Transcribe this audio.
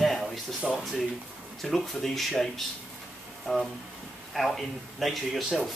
Now is to start to look for these shapes out in nature yourself.